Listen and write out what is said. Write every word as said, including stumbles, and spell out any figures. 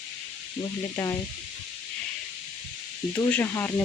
Виглядає. Дуже гарний.